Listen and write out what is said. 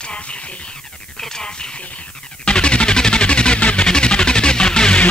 Catastrophe. Catastrophe.